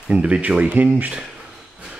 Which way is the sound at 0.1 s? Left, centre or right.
Right.